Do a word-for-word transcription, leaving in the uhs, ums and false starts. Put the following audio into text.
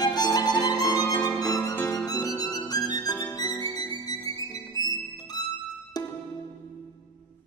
(no speech)